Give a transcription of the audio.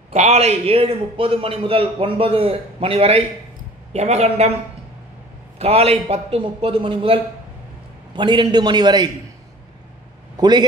காலை 7:30 மணி முதல் 9 மணி வரை. யமகண்டம் காலை 10:30 மணி முதல் 12 மணி வரை. குளிகை.